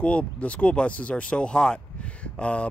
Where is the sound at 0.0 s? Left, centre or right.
Left.